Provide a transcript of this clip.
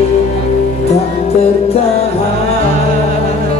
Tak tertahan.